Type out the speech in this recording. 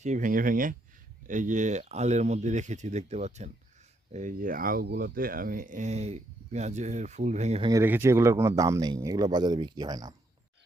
ভেঙে ভেঙে এই যে আলের মধ্যে রেখেছি, দেখতে পাচ্ছেন। এই যে আলগুলোতে আমি এই পেঁয়াজের ফুল ভেঙে ভেঙে রেখেছি। এগুলোর কোনো দাম নেই, এগুলো বাজারে বিক্রি হয় না।